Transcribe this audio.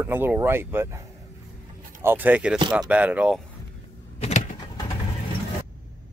A little right, but I'll take it. It's not bad at all.